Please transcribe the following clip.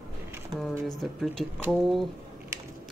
Here is the pretty cool.